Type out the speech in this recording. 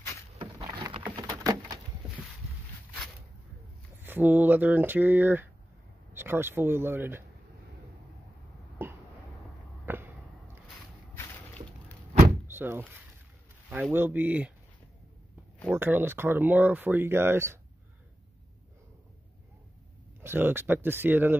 Full leather interior. This car's fully loaded. So I will be working on this car tomorrow for you guys. So expect to see another